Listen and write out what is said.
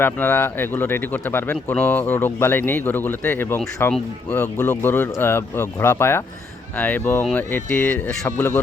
আপনারা এগুলো রেডি করতে পারবেন, কোনো রোগবালাই নেই গরুগুলোতে এবং সবগুলো গরুর ঘোড়া পায়া এবং এটি সবগুলো গরু।